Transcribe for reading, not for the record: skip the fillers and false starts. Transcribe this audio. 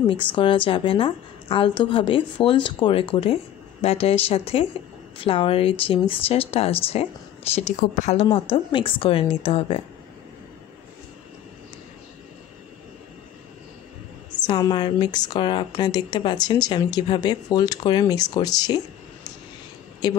Mix করা যাবে না। আলতোভাবে ফোল্ড করে করে ব্যাটারের সাথে ফ্লাওয়ারের যে মিক্সচারটা আছে সেটি খুব ভালো মতো মিক্স করে নিতে হবে। সো আমার মিক্স করা আপনারা দেখতে পাচ্ছেন যে আমি কিভাবে ফোল্ড করে মিক্স করছি। এবং